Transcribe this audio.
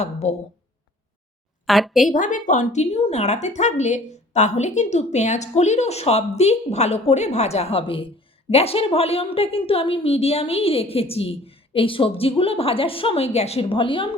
থাকবো। আর এইভাবে কন্টিনিউ নাড়াতে থাকলে তাহলে কিন্তু পেঁয়াজ কলিরও সব দিক ভালো করে ভাজা হবে। গ্যাসের ভলিউমটা কিন্তু আমি মিডিয়ামেই রেখেছি। এই সবজিগুলো ভাজার সময় গ্যাসের ভলিউম।